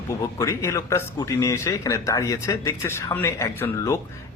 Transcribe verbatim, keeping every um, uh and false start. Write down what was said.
উপভোগ করি। এই লোকটা স্কুটি নিয়ে এসে এখানে দাঁড়িয়েছে, দেখছে সামনে একজন লোক।